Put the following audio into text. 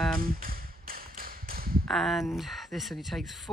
And this only takes